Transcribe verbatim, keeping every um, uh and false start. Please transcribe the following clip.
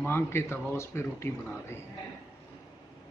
मांग के तवा, उस पर रोटी बना रहे हैं।